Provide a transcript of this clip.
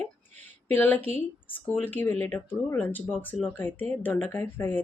పిల్లలకి స్కూల్కి వెళ్ళేటప్పుడు లంచ్ బాక్స్లోకి అయితే దొండకాయ ఫ్రై.